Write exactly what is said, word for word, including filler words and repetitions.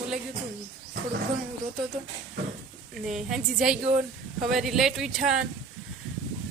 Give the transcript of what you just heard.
લાગ્યું હતું ને, થોડુંક ઘણું રોતો હતો ને હાંજી જઈ ગયો ને હવારી લેટ ઉઠ્યા.